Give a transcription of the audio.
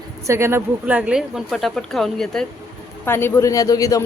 सगळ्यांना भूक लागले, पण पटापट खाऊन घेत आहेत. पाणी भरून या दोघी दम.